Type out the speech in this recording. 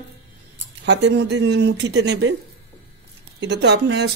হাতের মধ্যে মুঠিতে নেবে। এটা তো আপনারা।